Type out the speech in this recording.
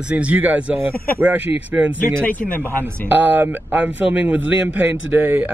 The scenes you guys are. We're actually experiencing it. You're taking them behind the scenes. I'm filming with Liam Payne today.